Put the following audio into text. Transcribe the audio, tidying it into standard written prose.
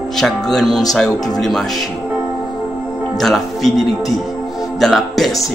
Chak grenn moun sa yo ki vle mache dans la fidélité, dans la persévérance.